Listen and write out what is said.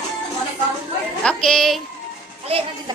Okay.